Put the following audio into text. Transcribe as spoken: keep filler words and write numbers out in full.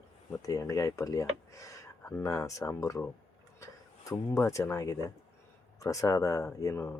ಮತ್ತು ಎಣ್ಗಾಯಿ ಪಲ್ಯ, ಅನ್ನ, ಸಾಂಬಾರು ತುಂಬ ಚೆನ್ನಾಗಿದೆ. ಪ್ರಸಾದ ಏನು.